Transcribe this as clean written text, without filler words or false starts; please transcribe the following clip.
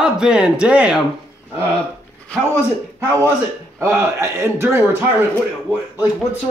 Rob Van Dam, how was it? How was it? And during retirement, what sort